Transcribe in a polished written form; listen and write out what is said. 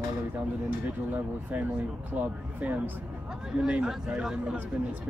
All the way down to the individual level with family, club, fans, you name it, right? I mean, it's been.